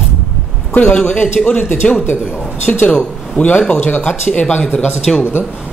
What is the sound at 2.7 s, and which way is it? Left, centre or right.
Speech, centre.